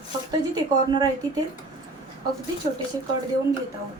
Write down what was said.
फक्त जिथे कॉर्नर आहे तिथे अगदी छोटेसे कट देऊन घेत आहोत.